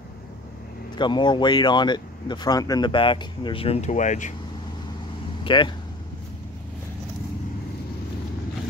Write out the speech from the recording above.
It's got more weight on it, the front than the back, and there's room to wedge. Okay.